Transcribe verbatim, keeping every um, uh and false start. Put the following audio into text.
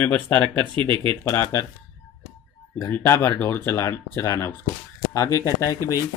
में बस्ता रखकर सीधे खेत पर आकर घंटा भर ढोर चला चराना उसको। आगे कहता है कि भाई।